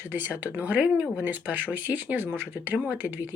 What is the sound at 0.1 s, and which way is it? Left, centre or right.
Speech, right.